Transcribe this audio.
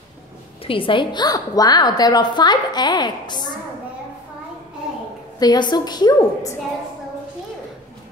Thủy say, wow, there are 5 eggs. Wow, there are 5 eggs. They are so cute. They're so cute.